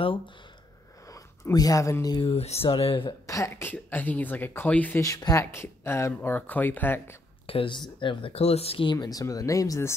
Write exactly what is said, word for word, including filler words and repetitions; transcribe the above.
We have a new sort of pack. I think it's like a koi fish pack, um, or a koi pack, because of the color scheme and some of the names of the